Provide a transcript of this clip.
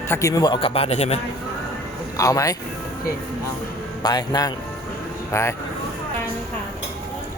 ถ้ากินไม่หมดเอากลับบ้านได้ใช่ไหม เอาไหม โอเค เอา ไปนั่ง ไป ค่ะ.